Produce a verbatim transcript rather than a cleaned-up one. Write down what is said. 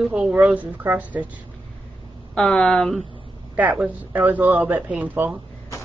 Whole rows of cross stitch. Um, that was, that was a little bit painful.